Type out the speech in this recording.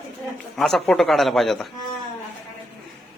असा फोटो काढायला पाहिजे होता.